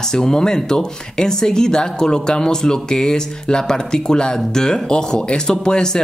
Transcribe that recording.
Hace un momento. Enseguida colocamos lo que es la partícula de. Ojo, esto puede ser